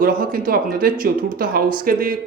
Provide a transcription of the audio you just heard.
গ্রহ কিন্তু আপনাদের চতুর্থ হাউসকে দিয়ে।